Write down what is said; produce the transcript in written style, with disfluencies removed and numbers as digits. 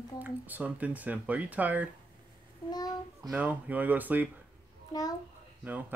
Something simple. Are you tired? No. No? You want to go to sleep? No. No?